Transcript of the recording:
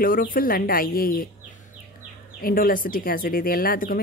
Chlorophyll and IAA, indole acetic acid, இது எல்லாத்துக்குமே.